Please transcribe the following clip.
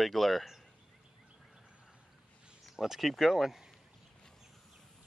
Wiggler. Let's keep going.